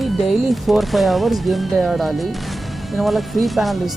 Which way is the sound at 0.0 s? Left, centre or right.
Centre.